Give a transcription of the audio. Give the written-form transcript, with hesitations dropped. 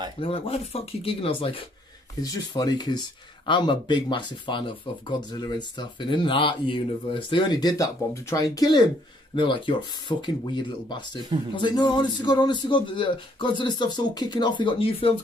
And they were like, why the fuck are you giggling? I was like, it's just funny because I'm a big, massive fan of Godzilla and stuff. And in that universe, they only did that bomb to try and kill him. And they were like, you're a fucking weird little bastard. I was like, no, honest to God, the Godzilla stuff's all kicking off. They got new films.